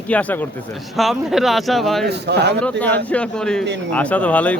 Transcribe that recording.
কি আশা করতেছেন? সামনের আশা ভাই, আমরা তো আশা করি। আশা তো ভালোই।